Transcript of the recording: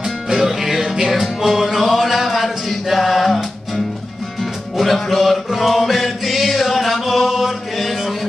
Pero que el tiempo no la marchita. Una flor prometida, un amor que no.